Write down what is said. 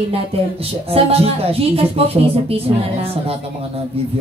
Natin. Sa mga GCash po, piso-piso na lang. Sa lahat ng mga na-video.